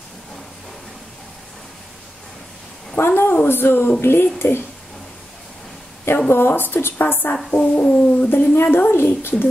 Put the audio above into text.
Quando eu uso glitter, eu gosto de passar por delineador líquido.